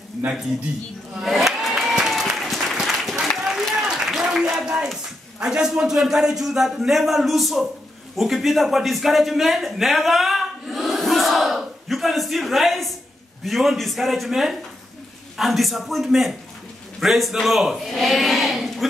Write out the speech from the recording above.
Na Kidi. There we are, guys. I just want to encourage you that never lose hope. Ukipita kwa discouragement, never lose hope. You can still rise beyond discouragement and disappointment. Praise the Lord. Amen.